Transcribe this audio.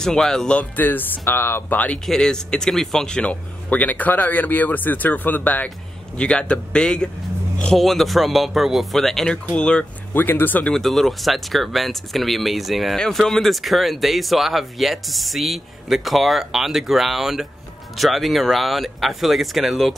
Reason why I love this body kit is it's gonna be functional. We're gonna cut out, you're gonna be able to see the turbo from the back. You got the big hole in the front bumper for the intercooler. We can do something with the little side skirt vents. It's gonna be amazing, man. I am filming this current day, so I have yet to see the car on the ground driving around. I feel like it's gonna look